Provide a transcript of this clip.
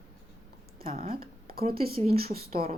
Так, крутись в іншу сторону.